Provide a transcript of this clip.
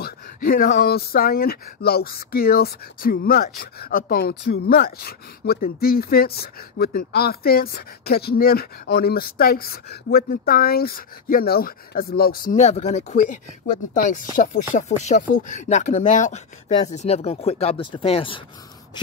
You know what I'm saying? Low skills, too much, up on too much. Within defense, within offense, catching them on the mistakes, within things, you know, as Loc's never gonna quit. Within things, shuffle, shuffle, shuffle, knocking them out. Fans is never gonna quit. God bless the fans.